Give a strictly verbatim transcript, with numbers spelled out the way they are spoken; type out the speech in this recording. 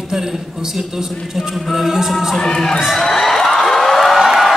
Estar en el concierto de esos muchachos maravillosos que son los Bunkers.